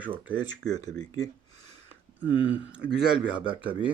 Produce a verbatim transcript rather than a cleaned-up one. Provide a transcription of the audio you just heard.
Ortaya çıkıyor tabii ki. Hmm, güzel bir haber tabii.